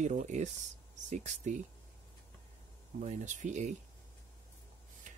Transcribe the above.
Is 60 minus VA.